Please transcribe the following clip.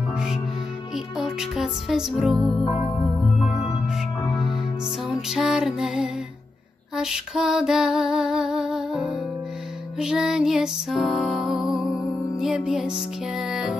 I oczka swe zmruż, są czarne, a szkoda, że nie są niebieskie.